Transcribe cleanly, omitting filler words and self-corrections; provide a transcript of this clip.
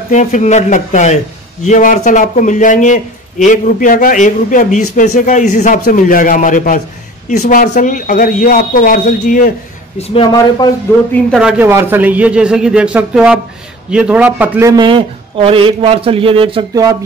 हैं, फिर नट लगता है। ये वार्सल आपको मिल जाएंगे 1 रुपया का, 1 रुपया 20 पैसे का, इस हिसाब से मिल जाएगा हमारे पास। इस वार्सल, अगर ये आपको वार्सल चाहिए, इसमें हमारे पास 2-3 तरह के वार्सल हैं। ये जैसे कि देख सकते हो आप, ये थोड़ा पतले में है, और एक वार्सल ये देख सकते हो आप।